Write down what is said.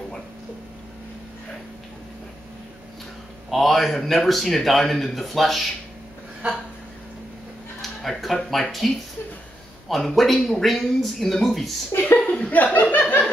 One. I have never seen a diamond in the flesh. I cut my teeth on wedding rings in the movies.